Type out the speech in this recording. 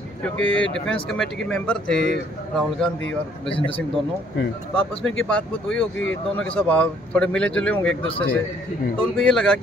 क्योंकि defence committee के member थे राहुल गांधी और बजिंदर सिंह दोनों, तो आपस में इनकी बात बहुत हुई होगी, दोनों के स्वभाव थोड़े मिले जुले होंगे एक दूसरे से, तो उनको ये लगा।